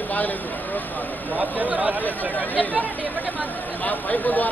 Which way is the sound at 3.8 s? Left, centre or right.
Left.